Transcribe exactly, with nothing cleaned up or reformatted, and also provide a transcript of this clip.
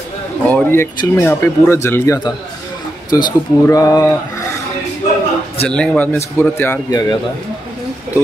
और ये एक्चुअल में यहाँ पे पूरा जल गया था, तो इसको पूरा जलने के बाद में इसको पूरा तैयार किया गया था। तो।